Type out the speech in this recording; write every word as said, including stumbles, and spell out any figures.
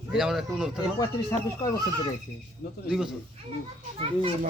এটা আমার একটা অনুরোধ থাকলো। পঁয়ত্রিশ ছাব্বিশ কয় বছর ধরে আছে? দুই বছর।